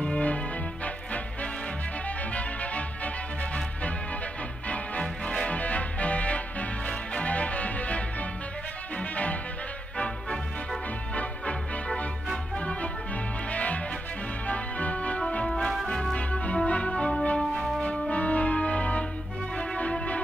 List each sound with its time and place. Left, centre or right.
0.0 s music: left
5.0 s music: left
16.3 s music: left